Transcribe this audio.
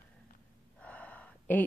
8.